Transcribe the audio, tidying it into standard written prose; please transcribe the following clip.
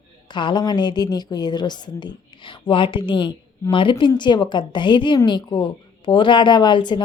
కాలం అనేది నీకు ఎదురొస్తుంది. వాటిని మరిపించే ఒక ధైర్యం నీకు పోరాడవలసిన.